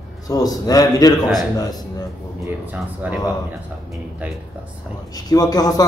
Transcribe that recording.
そうですね、見れるかもしれないですね。見れるチャンスがあれば皆さん見に行ってあげてください。引き分け挟